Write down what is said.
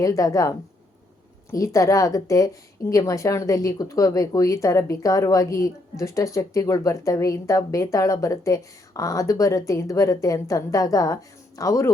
ಹೇಳಿದಾಗ ಈ ಥರ ಆಗುತ್ತೆ, ಹಿಂಗೆ ಮಶಾಣದಲ್ಲಿ ಕುತ್ಕೋಬೇಕು, ಈ ಥರ ವಿಕಾರವಾಗಿ ದುಷ್ಟಶಕ್ತಿಗಳು ಬರ್ತವೆ, ಇಂಥ ಬೇತಾಳ ಬರುತ್ತೆ, ಅದು ಬರುತ್ತೆ, ಇದು ಬರುತ್ತೆ ಅಂತಂದಾಗ ಅವರು.